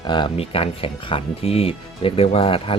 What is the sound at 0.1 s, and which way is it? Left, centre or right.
Speech, centre.